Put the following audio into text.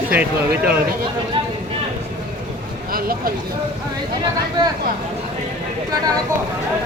સાઈડમાં વેચાણો છે.